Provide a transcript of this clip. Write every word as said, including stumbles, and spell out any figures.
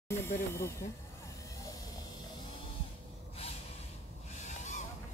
Не бери в руки.